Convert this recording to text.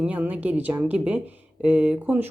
Yanına geleceğim gibi konuş.